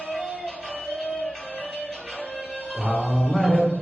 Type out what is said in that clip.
താമര.